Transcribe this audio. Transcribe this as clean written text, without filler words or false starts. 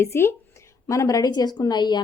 మనం రెడీ చేసుకున్న ఈ